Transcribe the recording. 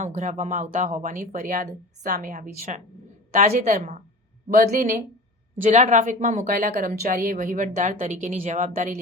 ઉઘરાવવામાં આવતા હોવાની ફરિયાદ સામે આવી છે. તાજેતરમાં બદલીને જિલ્લા ટ્રાફિકમાં મુકાયેલા કર્મચારીએ વહીવટદાર તરીકેની જવાબદારી.